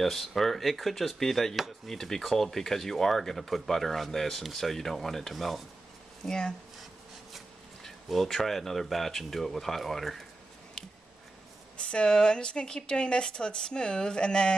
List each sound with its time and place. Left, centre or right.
0.0 s speech: centre
6.2 s speech: centre
7.8 s speech: centre
11.7 s speech: left